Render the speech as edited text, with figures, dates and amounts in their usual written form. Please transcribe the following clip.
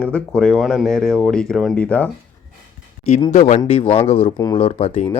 குறைவான நேர ஓடிக்கிற வண்டி தான். இந்த வண்டி வாங்க விருப்பம் உள்ளவர் பார்த்தீங்கன்னா.